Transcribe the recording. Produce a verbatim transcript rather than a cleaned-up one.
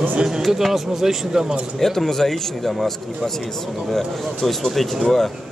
Вот это у нас мозаичный дамаск. Да? Это мозаичный дамаск непосредственно, да. То есть вот эти два.